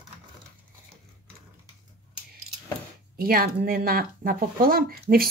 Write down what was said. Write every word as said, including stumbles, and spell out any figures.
Я не на, напополам, не всю.